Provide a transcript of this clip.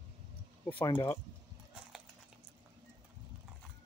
We'll find out.